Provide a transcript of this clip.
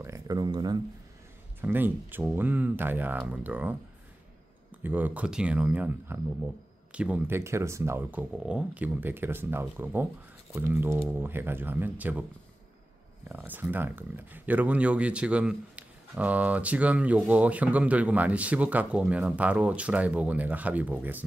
이런 거는 상당히 좋은 다이아몬드. 이거 커팅해 놓으면 한 뭐 기본 100캐럿 나올 거고, 기본 100캐럿 나올 거고, 그 정도 해가지고 하면 제법 상당할 겁니다. 여러분 여기 지금 요거 현금 들고 많이 10억 갖고 오면은 바로 출하해 보고 내가 합의 보겠습니다.